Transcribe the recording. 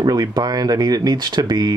Really bind. I mean, it needs to be